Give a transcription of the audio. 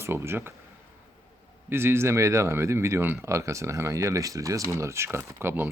Olacak. Bizi izlemeye devam edin. Videonun arkasına hemen yerleştireceğiz. Bunları çıkartıp kablomuzu.